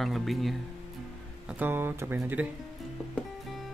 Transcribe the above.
Kurang lebihnya. Atau cobain aja deh.